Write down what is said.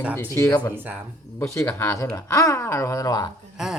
34 สี่กับ 43 บ่สี่กับห้าเท่านั้นอ้าเราว่า ห้า